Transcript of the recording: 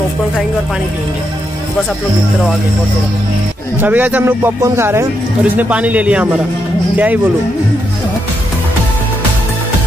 Popcorn खाएंगे और पानी पियेंगे। तो बस आप लोग देखते रहो आगे और थोड़ा। अभी गाइस हम लोग पॉपकॉर्न खा रहे हैं और इसने पानी ले लिया हमारा, क्या ही बोलूँ।